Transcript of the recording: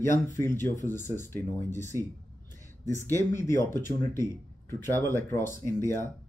Young field geophysicist in ONGC. This gave me the opportunity to travel across India,